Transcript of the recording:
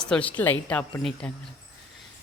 தொளிச்சிட்டு light off பண்ணிட்டாங்க.